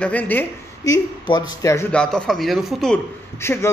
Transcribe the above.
Vender e pode te ajudar a tua família no futuro. Chegando.